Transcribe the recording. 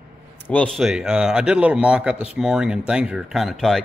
We'll see. I did a little mock-up this morning and things are kind of tight.